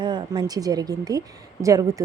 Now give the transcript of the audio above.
మంచి జరిగింది, జరుగుతుంది.